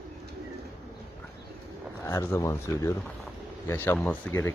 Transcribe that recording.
Her zaman söylüyorum. Yaşanması gereken.